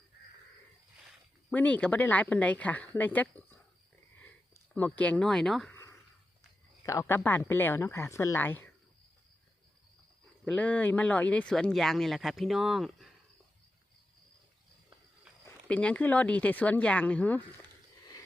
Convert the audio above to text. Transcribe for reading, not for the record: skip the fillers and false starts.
มื้อนี้ก็บ่ได้หลายปานใดค่ะ ได้จักหม้อแกงน้อยเนาะ ก็เอากลับบ้านไปแล้วเนาะค่ะ ส่วนหลาย ก็เลยมาเลาะอยู่ในสวนยางนี่แหละค่ะ พี่น้อง เป็นหยังคือเลาะดีแต่สวนยางนี่หือ